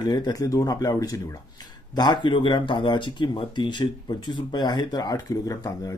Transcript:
त्यातले दोन आपल्या आवडीचे निवडा. 10 किलोग्रॅम तांदळाची किंमत 325 रुपये आहे, तर 8 किलोग्रॅम तांदळाची.